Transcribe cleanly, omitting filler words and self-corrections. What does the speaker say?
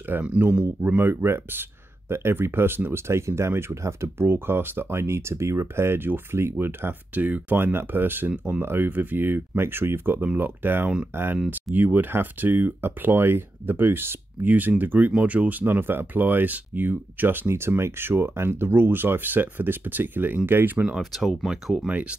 Normal remote reps that every person that was taking damage would have to broadcast that I need to be repaired. Your fleet would have to find that person on the overview, make sure you've got them locked down, and you would have to apply the boosts. Using the group modules, none of that applies. You just need to make sure, and the rules I've set for this particular engagement, I've told my corpmates